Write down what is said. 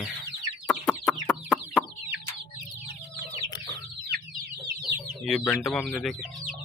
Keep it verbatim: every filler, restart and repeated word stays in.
ये बेंटम आपने देखे।